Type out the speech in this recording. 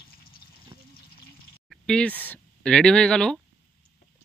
Piece ready হয়ে গেল।